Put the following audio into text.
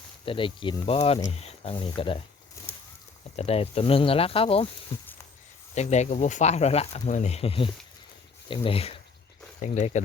จะได้กินบ่นี่ทางนี้ก็ได้ จะได้ตัวหนึ่งแล้วครับผม จังใดก็บ่ฟ้าแล้วละมื้อนี้ จังใด จังใดก็